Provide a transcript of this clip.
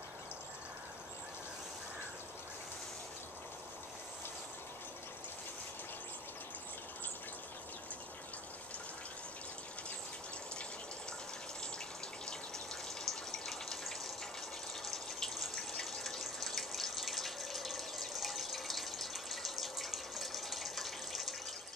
(no speech)